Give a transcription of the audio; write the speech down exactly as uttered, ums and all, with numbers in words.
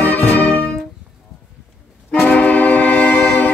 (no speech)